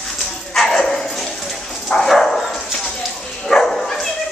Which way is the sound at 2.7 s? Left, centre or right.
Centre.